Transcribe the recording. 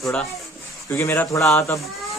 थोड़ा, क्योंकि मेरा थोड़ा हाथ अब।